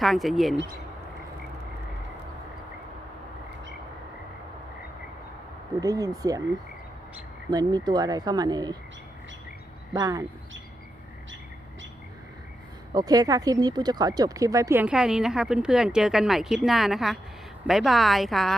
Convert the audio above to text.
ข้างจะเย็น ปูได้ยินเสียง เหมือนมีตัวอะไรเข้ามาใน บ้าน โอเคค่ะ คลิปนี้ปูจะขอจบคลิปไว้เพียงแค่นี้นะคะ เพื่อนๆ เจอกันใหม่คลิปหน้านะคะ บ๊ายบายค่ะ